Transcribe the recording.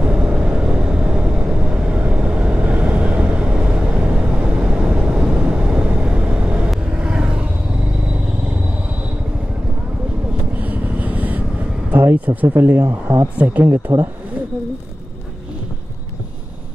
भाई सबसे पहले यहाँ हाथ सेकेंगे थोड़ा।